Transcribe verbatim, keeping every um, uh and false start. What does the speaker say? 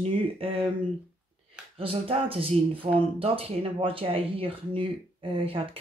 Nu um, resultaten zien van datgene wat jij hier nu uh, gaat.